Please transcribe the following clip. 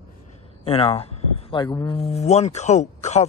You know, like one coat